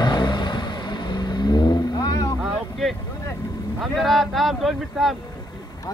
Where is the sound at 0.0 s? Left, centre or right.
Left.